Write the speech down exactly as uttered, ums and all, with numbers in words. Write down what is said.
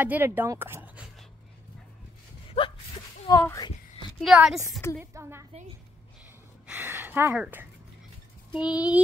I did a dunk. Oh, yeah, I just slipped on that thing. That hurt.